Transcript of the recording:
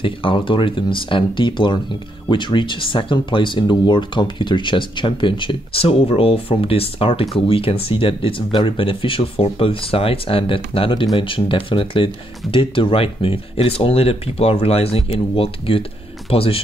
Algorithms and deep learning, which reached second place in the World Computer Chess Championship. So overall, from this article we can see that it's very beneficial for both sides and that Nanodimension definitely did the right move. It is only that people are realizing in what good position